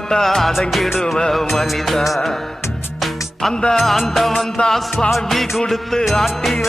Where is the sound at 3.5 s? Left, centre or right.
Centre.